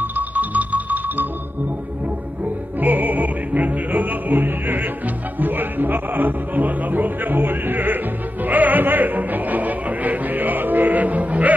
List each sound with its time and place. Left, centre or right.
0.0 s music: right
2.8 s music: right